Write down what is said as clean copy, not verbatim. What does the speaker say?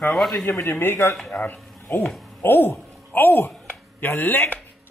Karotte hier mit dem mega... Ja. Oh, oh, oh! Ja, leck!